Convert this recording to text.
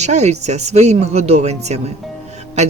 Пишаються своїми годованцями.